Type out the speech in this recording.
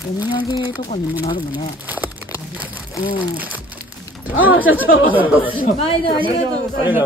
お土産とかにもなるもんね。うん。ああ、社長。毎度ありがとうございます。